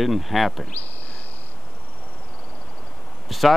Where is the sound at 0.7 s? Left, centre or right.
Left.